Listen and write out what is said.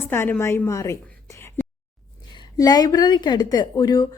സ്ഥാനമായി മാറി. ലൈബ്രറിക്കടുത്ത് ഒരു